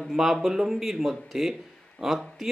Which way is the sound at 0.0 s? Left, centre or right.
Centre.